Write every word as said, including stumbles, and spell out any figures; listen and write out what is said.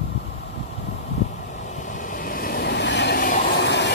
(no speech)